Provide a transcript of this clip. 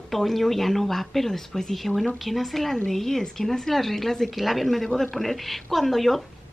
Otoño ya no va, pero después dije, bueno, ¿quién hace las leyes? ¿Quién hace las reglas de qué labial me debo de poner cuando yo